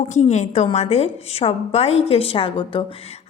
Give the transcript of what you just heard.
কুকিংয়ে তোমাদের সবাইকে স্বাগত।